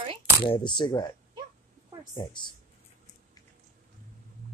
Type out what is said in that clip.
Can I have a cigarette? Yeah, of course. Thanks.